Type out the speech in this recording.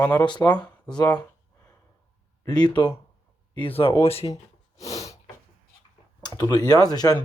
Наросла за літо і за осінь. Тут я, звичайно,